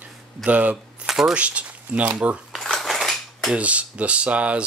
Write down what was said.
The first number is the size.